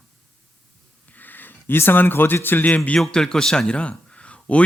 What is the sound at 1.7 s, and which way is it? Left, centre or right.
Speech, left.